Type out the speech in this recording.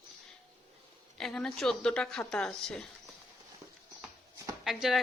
এখানে 14টা খাতা আছে এক জায়গায়।